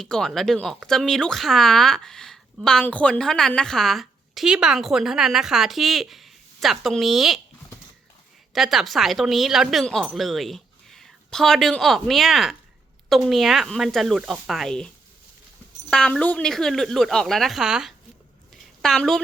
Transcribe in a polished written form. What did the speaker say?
ก่อนแล้วดึงออก จะมีลูกค้า บางคนเท่านั้นนะคะ ที่บางคนเท่านั้นนะคะที่ จับตรงนี้ จะจับสายตรงนี้แล้วดึงออกเลย พอดึงออกเนี่ย ตรงเนี้ยมันจะหลุดออกไป ตามรูปนี้คือหลุดออกแล้วนะคะ ตามรูป